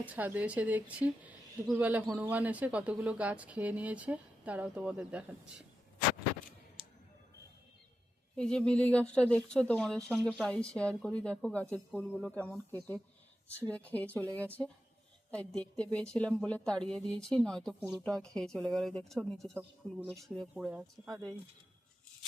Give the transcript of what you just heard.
ছাদে এসে দেখছি দুপুরবেলা হনুমান এসে কতগুলো গাছ খেয়ে নিয়েছে, তারাও তোমাদের দেখাচ্ছি। এই যে বিলি গাছটা দেখছো, তোমাদের সঙ্গে প্রায়ই শেয়ার করি। দেখো গাছের ফুলগুলো কেমন কেটে ছিঁড়ে খেয়ে চলে গেছে। তাই দেখতে পেয়েছিলাম বলে তাড়িয়ে দিয়েছি, নয়তো পুরোটা খেয়ে চলে গেল। দেখছো নিচে সব ফুলগুলো ছিঁড়ে পড়ে আছে। আর এই।